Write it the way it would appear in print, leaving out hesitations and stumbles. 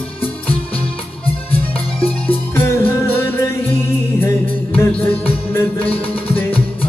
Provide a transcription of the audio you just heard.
कह रही है नजर नजर से।